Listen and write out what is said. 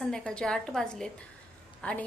संध्याकाळचे 8 वाजलेत आणि.